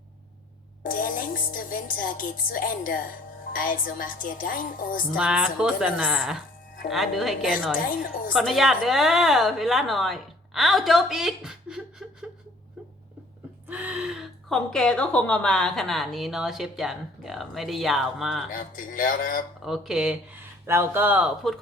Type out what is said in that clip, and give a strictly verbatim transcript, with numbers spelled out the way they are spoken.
Der längste Winter geht zu Ende. Also mach dir dein Ostern มา zum โฆษณา Genuss. อ่ะดูให้แกหน่อย Dein ขออนุญาตเด้อเวลาหน่อย อ้าวจบอีก ของแกก็คงเอามาขนาดนี้เนาะเชฟจันก็ไม่ได้ยาวมาก นะครับถึงแล้วนะครับ โอเค เราก็พูด